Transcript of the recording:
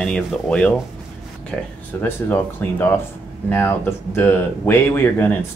Any of the oil. Okay, so this is all cleaned off. Now the way we are going to